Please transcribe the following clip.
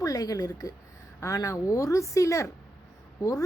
பிள்ளைகள் இருக்குது. ஆனால் ஒரு சிலர்.